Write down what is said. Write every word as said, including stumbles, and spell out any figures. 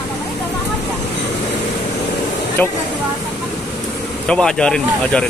Mamanya udah paham ya? Coba, coba ajarin, ajarin.